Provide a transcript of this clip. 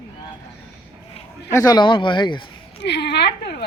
হ্যাঁ চলো, আমার ভয় হয়ে গেছে। হাত ধরবা।